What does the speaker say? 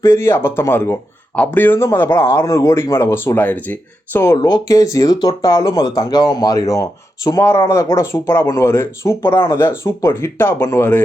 பெரிய அபத்தமாக இருக்கும். அப்படி இருந்தும் அந்த படம் 600 கோடிக்கு மேலே வசூல் ஆயிடுச்சு. ஸோ லோகேஷ் எது தொட்டாலும் அது தங்கமாக மாறிடும். சுமாரானதை கூட சூப்பராக பண்ணுவார், சூப்பரானதை சூப்பர் ஹிட்டாக பண்ணுவார்.